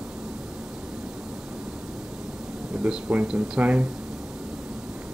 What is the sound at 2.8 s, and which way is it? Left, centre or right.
Speech, right.